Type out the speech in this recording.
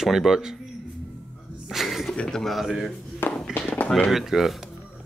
20 bucks. Get them out of here. 100.